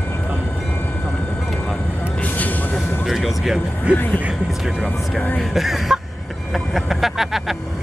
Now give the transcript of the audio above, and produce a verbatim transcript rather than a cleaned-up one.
There he goes again. He's jerking off the sky.